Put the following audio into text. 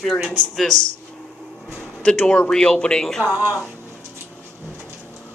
Experience this, the door reopening.